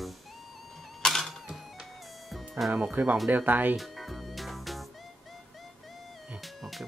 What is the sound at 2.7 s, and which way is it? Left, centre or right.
Speech, right.